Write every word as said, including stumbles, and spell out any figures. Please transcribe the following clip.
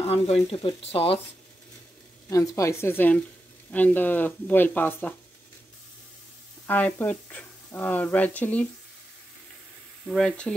I'm going to put sauce and spices in and the boiled pasta. I put uh, red chili, red chili.